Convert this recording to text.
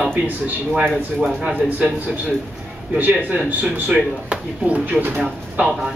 老病死、喜怒哀乐之外，那人生是不是有些人是很顺遂的，一步就怎么样到达？